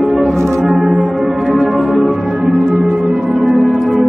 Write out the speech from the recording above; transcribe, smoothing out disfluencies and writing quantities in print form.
(no speech)